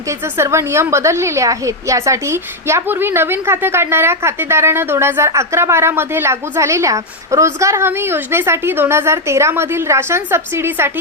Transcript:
बँकेचे सर्व नियम बदललेले आहेत. यासाठी यापूर्वी नवीन खाते काढणाऱ्या खातेदारांना 2011-12 मध्ये लागू झालेल्या रोजगार हमी योजनेसाठी, 2013 मधील राशन सबसिडीसाठी.